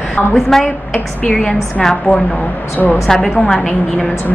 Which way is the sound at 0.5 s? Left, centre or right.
Centre.